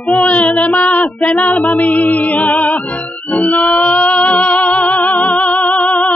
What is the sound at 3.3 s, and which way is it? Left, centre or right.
Music, left.